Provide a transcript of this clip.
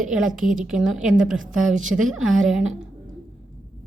ഇളക്കിയിരിക്കുന്നു എന്ന് പ്രസ്താവിച്ചത് ആരാണ്?